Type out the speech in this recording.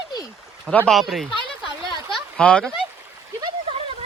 अरे बापरे. पाहिलं चाललंय आता. हा का? ही बाई, ती झाडाला.